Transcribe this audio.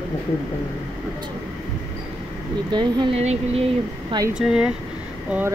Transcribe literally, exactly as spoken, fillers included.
अच्छा, ये गए हैं लेने के लिए ये भाई जो हैं और।